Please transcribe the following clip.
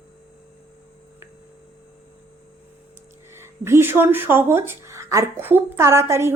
ভীষণ সহজ আর খুব তাড়াতাড়ি।